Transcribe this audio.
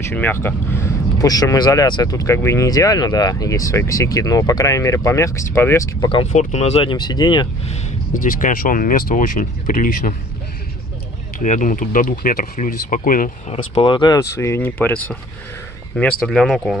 Очень мягко. Пусть шумоизоляция тут как бы и не идеально, да, есть свои косяки, но, по крайней мере, по мягкости подвески, по комфорту на заднем сиденье, здесь, конечно, место очень прилично. Я думаю, тут до 2 метров люди спокойно располагаются и не парятся. Место для ног вон.